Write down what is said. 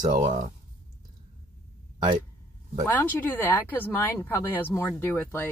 So, Why don't you do that? Because mine probably has more to do with, like,